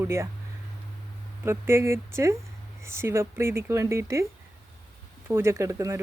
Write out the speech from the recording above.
കൂടിയാണ്. പ്രത്യേകിച്ച് ശിവപ്രീതിക്ക് വേണ്ടിയിട്ട് പൂജക്കെടുക്കുന്നൊരു.